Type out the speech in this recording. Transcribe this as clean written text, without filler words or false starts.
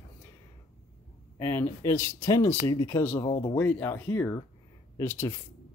And its tendency, because of all the weight out here, is to